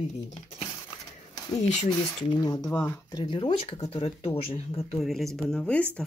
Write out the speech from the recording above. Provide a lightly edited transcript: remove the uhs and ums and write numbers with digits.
Видите. И еще есть у меня два трейлерочка, которые тоже готовились бы на выставку.